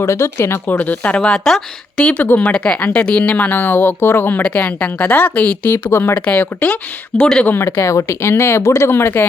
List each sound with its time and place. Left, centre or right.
0.0 s speech: left
0.7 s a woman's voice: left
4.4 s a woman's voice: left
5.7 s speech: left
6.1 s a woman's voice: left
7.1 s speech: centre
7.6 s speech: left